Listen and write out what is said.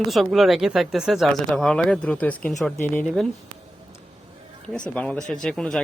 কিন্তু সবগুলো একই থাকতেছে, যার যেটা ভালো লাগে দ্রুত স্ক্রিনশট দিয়ে নিয়ে নেবেন, ঠিক আছে? বাংলাদেশের যে কোনো জায়গায়।